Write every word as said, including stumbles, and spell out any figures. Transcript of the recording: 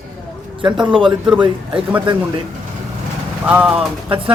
సెంటర్లో వాళ్ళిద్దరు పోయి ఐకమత్యంగా ఉండి ఆ, ఖచ్చితంగా.